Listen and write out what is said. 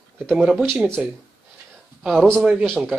Это мы рабочий мицелий? А, розовая вешенка.